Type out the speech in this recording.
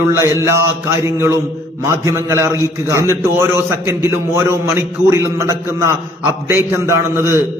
എല്ലാ കാര്യങ്ങളും മാധ്യമങ്ങളെ അറിയിക്കുക. എന്നിട്ട് ഓരോ സെക്കൻഡിലും ഓരോ മണിക്കൂറിലും നടക്കുന്ന അപ്ഡേറ്റ് എന്താണെന്നത്.